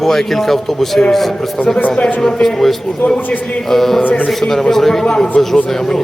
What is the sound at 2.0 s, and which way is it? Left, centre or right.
Speech, centre.